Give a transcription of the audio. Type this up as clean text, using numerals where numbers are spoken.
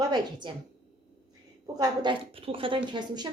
Qaba əkəcəm. Bu qabı da butulkadan kəsmişəm.